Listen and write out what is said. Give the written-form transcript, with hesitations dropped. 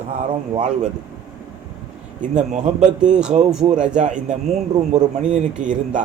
பிரகாரம் வாழ்வது. இந்த முஹப்பத்து, ஹவுஃபு, ரஜா இந்த மூன்றும் ஒரு மனிதனுக்கு இருந்தால்.